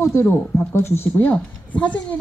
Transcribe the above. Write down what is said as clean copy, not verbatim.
모드로 바꿔주시고요. 사진이나